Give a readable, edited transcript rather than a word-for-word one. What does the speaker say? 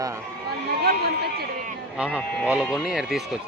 ఆహా, వాళ్ళు కొని తీసుకొచ్చారు.